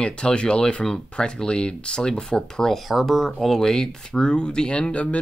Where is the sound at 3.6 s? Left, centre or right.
Centre.